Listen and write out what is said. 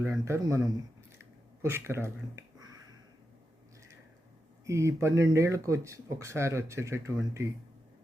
అంటారు, మనం పుష్కరాలు అంటాం. ఈ 12 ఏళ్ళకు ఒకసారి వచ్చేటటువంటి.